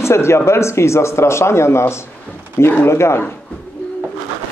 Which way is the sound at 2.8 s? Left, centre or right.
Left.